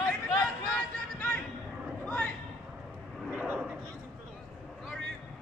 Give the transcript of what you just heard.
Sorry.